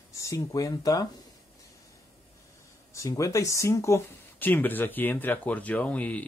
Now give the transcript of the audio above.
50, 55 timbres aqui entre acordeão e